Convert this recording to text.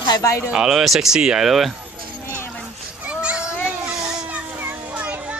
ถ่ายใบเดิม เอาแล้วเว้ย เซ็กซี่ใหญ่แล้วเว้ย